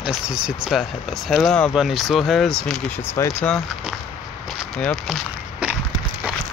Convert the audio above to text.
Es ist jetzt zwar etwas heller, aber nicht so hell, deswegen gehe ich jetzt weiter. Ja.